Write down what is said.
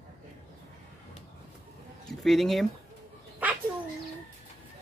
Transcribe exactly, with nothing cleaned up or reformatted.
You feeding him? Kachu.